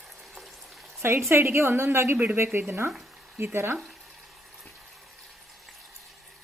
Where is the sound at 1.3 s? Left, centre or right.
Right.